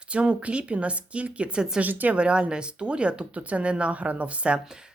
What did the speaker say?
В цьому кліпі наскільки це життєва реальна історія, тобто це не награно все.